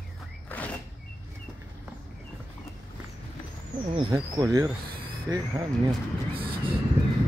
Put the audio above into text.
Vamos recolher as ferramentas.